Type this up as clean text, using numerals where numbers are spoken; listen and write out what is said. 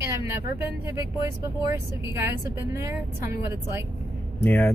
And I've never been to Big Boyz before, so if you guys have been there, tell me what it's like. Yeah,